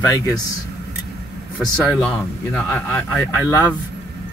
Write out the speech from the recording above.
Vegas for so long. You know, I love.